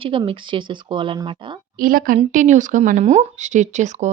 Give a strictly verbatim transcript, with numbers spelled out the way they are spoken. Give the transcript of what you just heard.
మంచిగా మిక్స్ చేసేసుకోవాలన్నమాట. ఇలా కంటిన్యూస్గా మనము స్టిర్ చేసుకోవాలి.